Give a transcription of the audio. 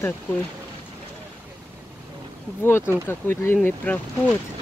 Такой. Вот он какой длинный проход.